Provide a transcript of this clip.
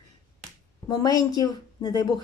моментів, не дай Бог.